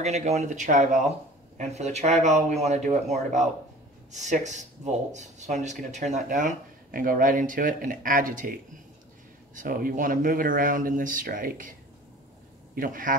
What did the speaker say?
We're going to go into the Trival, and for the Trival we want to do it more at about 6 volts. So I'm just going to turn that down and go right into it and agitate. So you want to move it around in this strike. You don't have